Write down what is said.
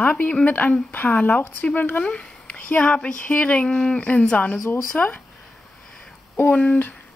Mit ein paar Lauchzwiebeln drin. Hier habe ich Hering in Sahnesoße und